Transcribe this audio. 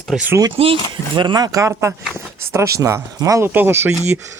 Присутній, дверна карта страшна. Мало того, що її